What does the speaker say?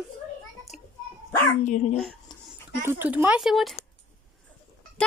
Не вижу, нет. Тут Мася вот.